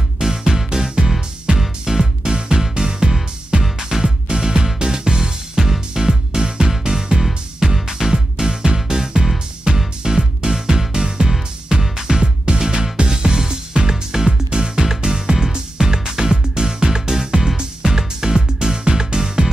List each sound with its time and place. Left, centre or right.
0.2 s music: centre